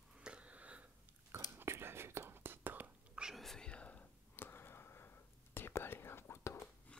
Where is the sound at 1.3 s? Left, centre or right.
Right.